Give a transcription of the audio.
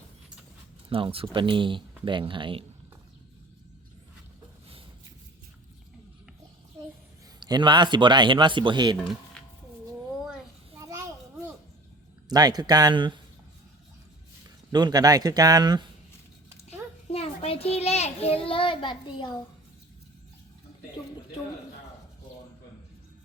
ນ້ອງສຸປານີແບ່ງໃຫ້. เห็นว่าสิบ่ได้ เห็นว่าสิบ่เห็น โอ้ย ได้นี่ ได้คือกัน ดุนก็ได้คือกัน ย่างไปทีแรกเห็นเลยบาดเดียว จุ่มจุ่ม